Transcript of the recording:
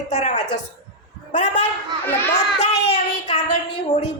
તરાવા જશું, બરાબર? એટલે બધાએ આવી કાગળની હોડી.